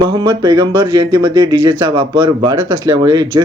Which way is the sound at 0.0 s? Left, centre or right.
Centre.